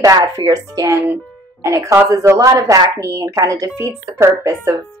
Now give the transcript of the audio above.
Bad for your skin, and it causes a lot of acne and kind of defeats the purpose of